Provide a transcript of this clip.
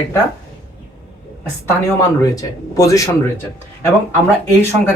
একটা স্থানীয় মান রয়েছে, পজিশন রয়েছে, এবং আমরা এই সংখ্যার।